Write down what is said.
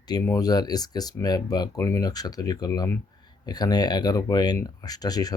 একটি মৌজার sketch map বা কলমি নকশা তৈরি করলাম। এখানে 11.88।